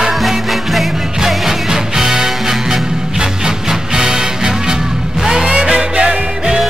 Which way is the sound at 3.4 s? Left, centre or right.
Centre.